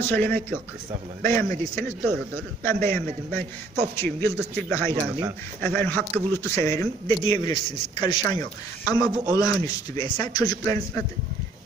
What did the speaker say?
Söylemek yok. Estağfurullah. Beğenmediyseniz doğru doğru. Ben beğenmedim. Ben popçuyum, Yıldız Tilbe hayranıyım. Efendim Hakkı Bulut'u severim de diyebilirsiniz. Karışan yok. Ama bu olağanüstü bir eser. Çocuklarınızın adı?